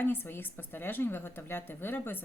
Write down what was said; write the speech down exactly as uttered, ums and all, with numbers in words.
Своїх спостережень виготовляти вироби.